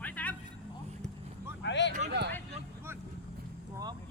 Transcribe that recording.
ไป